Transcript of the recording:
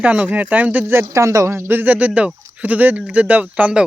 টানো, হ্যাঁ টাইম দুধ টান দাও, হ্যাঁ দুধ দুধ দাও, শুধু দুধ দাও, টান দাও।